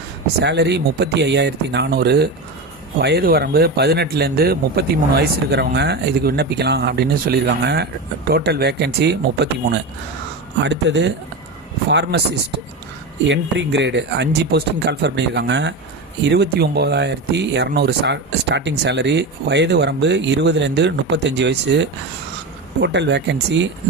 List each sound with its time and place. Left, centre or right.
0.4 s speech: right
13.2 s speech: right